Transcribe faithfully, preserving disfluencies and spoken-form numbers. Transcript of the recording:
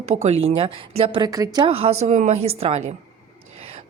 Покоління для перекриття газової магістралі.